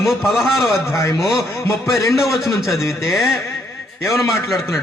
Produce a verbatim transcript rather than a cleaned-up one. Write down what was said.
పదహారో అధ్యాయము ముప్పై రెండవ వచనం చదివితే ఏమని మాట్లాడుతున్నాడు?